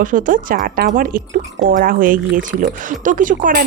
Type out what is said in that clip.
বশত চাটা আমার একটু কড়া হয়ে গিয়েছিল, তো কিছু করার।